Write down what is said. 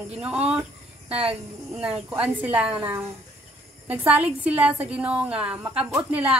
Ginoo, nagkuan sila ng nagsalig sila sa Ginoo nga makabot nila.